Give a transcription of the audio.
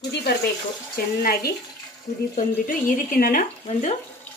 ಕುದಿ ಬರಬೇಕು, ಚೆನ್ನಾಗಿ ಕುದಿ ಬಂದ್ಬಿಟ್ಟು ಈ ರೀತಿ ನಾನು ಒಂದು.